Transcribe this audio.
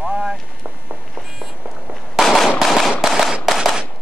Bye.